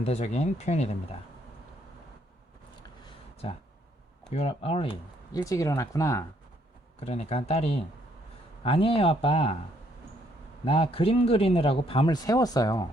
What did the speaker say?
반대적인 표현이 됩니다. 자, you're up early. 일찍 일어났구나. 그러니까 딸이 아니에요, 아빠. 나 그림 그리느라고 밤을 새웠어요.